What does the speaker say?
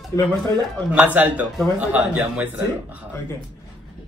¿Y lo muestro ya o no? Más alto. ¿Lo muestro ya? Ajá, Ya muéstralo. ¿Sí? Ajá. Ok.